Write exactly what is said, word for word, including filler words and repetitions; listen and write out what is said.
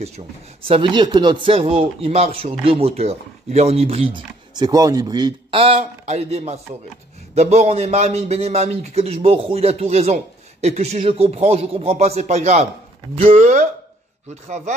Question. Ça veut dire que notre cerveau, il marche sur deux moteurs. Il est en hybride. C'est quoi en hybride? Un, Aïdé Masoret. D'abord, on est Ma'amin, Bene Ma'amin, que Kadosh Baruch Hu, il a tout raison. Et que si je comprends, je comprends pas, c'est pas grave. Deux, je travaille.